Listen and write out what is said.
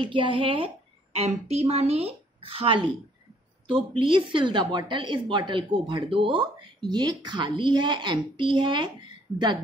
क्या है? एम्प्टी माने खाली। तो please fill the bottle, इस बॉटल को भर दो, ये खाली है, एम्प्टी है। द